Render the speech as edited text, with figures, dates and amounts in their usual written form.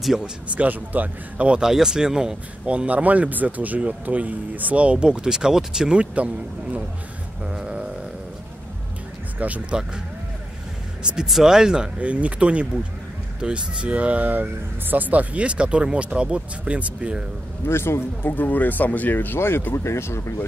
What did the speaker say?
Делать, скажем так. Вот, а если, ну, он нормально без этого живет, то и слава богу. То есть кого-то тянуть там, ну, скажем так, специально никто не будет. То есть состав есть, который может работать, в принципе. Ну, если он, грубо говоря, сам изъявит желание, то вы, конечно же, пригласите.